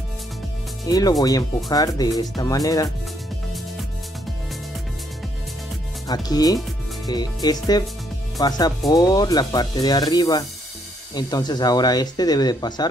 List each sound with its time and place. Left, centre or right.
0.8 s speech: centre
6.0 s speech: centre